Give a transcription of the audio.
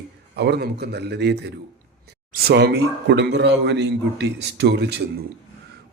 അവർ നമുക്ക് നല്ലതേ തരൂ. സ്വാമി കുടുംബറാവുവിനെയും കൂട്ടി സ്റ്റോറിൽ ചെന്നു.